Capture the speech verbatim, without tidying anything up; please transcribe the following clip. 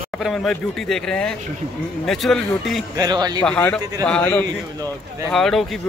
पर हम हमारी ब्यूटी देख रहे हैं, नेचुरल ब्यूटी, घर वाले पहाड़ों पहाड़ों की पहाड़ों की।